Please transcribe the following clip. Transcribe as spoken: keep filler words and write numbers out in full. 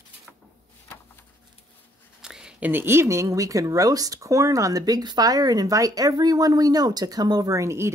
In the evening, we can roast corn on the big fire and invite everyone we know to come over and eat.